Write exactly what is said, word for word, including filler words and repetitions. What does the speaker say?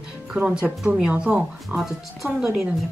그런 제품이어서 아주 추천드리는 제품.